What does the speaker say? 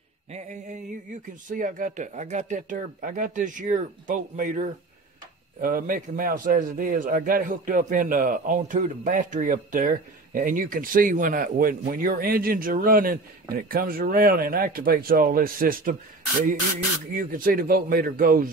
And you can see I got that there. I got this here voltmeter, Mickey Mouse as it is. I got it hooked up in onto the battery up there, and you can see when your engines are running and it comes around and activates all this system, you can see the voltmeter goes.